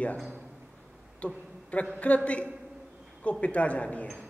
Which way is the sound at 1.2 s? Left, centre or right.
Left.